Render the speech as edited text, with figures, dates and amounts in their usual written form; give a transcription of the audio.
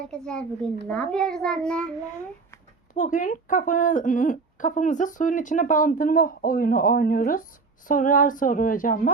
Arkadaşlar, bugün ne yapıyoruz anne? Bugün kafamızı suyun içine bandırma oyunu oynuyoruz. Sorular soracağım ben.